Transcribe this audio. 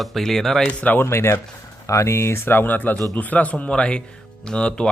पहिले येणार आहे श्रावण महिन्यात आणि श्रावणातला जो दुसरा सोमवार आहे तो.